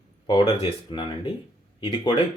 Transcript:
Powder చేసుకున్నానండి. ఇది కూడా.